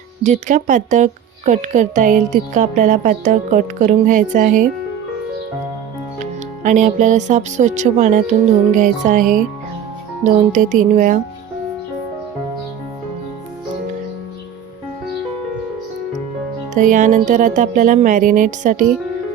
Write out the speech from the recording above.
जितका पातळ कट करता येईल तितका आपल्याला पातळ कट करून घ्यायचा आहे आणि आपल्याला साफ स्वच्छ पाण्यातून धुवून घ्यायचा आहे 2 ते 3 वेळा. तर यानंतर आता आपल्याला मॅरिनेटसाठी